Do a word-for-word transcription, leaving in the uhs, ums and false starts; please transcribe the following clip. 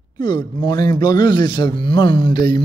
Good morning, bloggers. It's a Monday.